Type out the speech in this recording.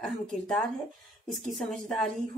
अहम किरदार है। इसकी समझदारी।